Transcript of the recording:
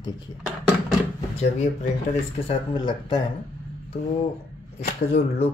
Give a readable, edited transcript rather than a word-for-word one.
देखिए जब ये प्रिंटर इसके साथ में लगता है ना तो इसका जो लुक।